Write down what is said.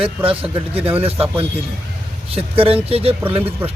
रयत प्रहार संघटनेची नव्याने स्थापन केली. शेतकऱ्यांचे जे प्रलंबित प्रश्न.